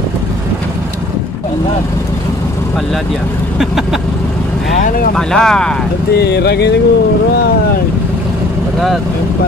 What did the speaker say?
Palad. Palad ya. Palad. Tira gini guro ay. Palad.